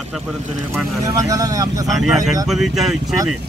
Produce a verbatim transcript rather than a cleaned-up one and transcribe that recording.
आतापर्यंत निर्माण झालं नाही. निर्माण झाला नाही आमच्या आणि या गणपतीच्या इच्छेने.